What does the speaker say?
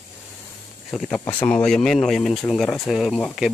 So kita pas sama wireman, wireman selenggara semua kabel.